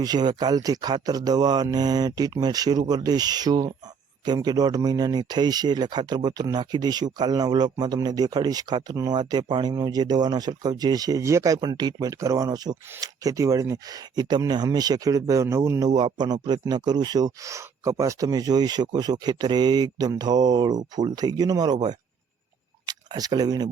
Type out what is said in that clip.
છે. હવે કાલથી ખાતર, દવા અને ટ્રીટમેન્ટ શરૂ કરી દઈશું, કેમ કે 1.5 મહિનાની થઈ છે એટલે ખાતર બતર નાખી દઈશું. કાલના વ્લોગમાં તમને દેખાડીશ ખાતરનું, આ તે પાણીનું, જે દવાનો છંટકાવ જે છે, જે કાંઈ પણ ટ્રીટમેન્ટ કરવાનો છું ખેતીવાડીની, એ તમને હંમેશા ખેડૂત ભાઈઓ નવું નવું આપવાનો પ્રયત્ન કરું છું. કપાસ તમે જોઈ શકો છો, ખેતર એકદમ ધોળું ફૂલ થઈ ગયું ને મારો ભાઈ. આજકાલ વીણી.